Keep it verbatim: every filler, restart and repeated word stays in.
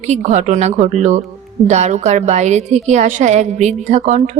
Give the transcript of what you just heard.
ঘটনা ঘটল। দ্বারকার বাইরে থেকে আসা এক বৃদ্ধা কণ্ঠ।